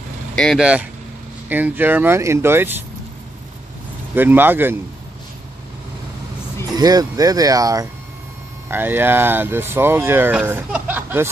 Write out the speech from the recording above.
And in German, in Deutsch, Guten Morgen. Here, there they are. Ayan, the soldier. The